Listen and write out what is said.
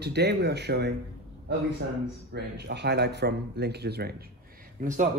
Today we are showing lvsun's range, a highlight from Linkage's range. I'm going to start